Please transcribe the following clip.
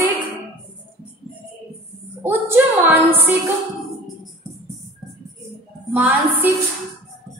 उच्च मानसिक।